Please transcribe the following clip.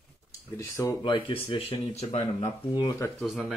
Když jsou vlajky svěšený třeba jenom na půl, tak to znamená,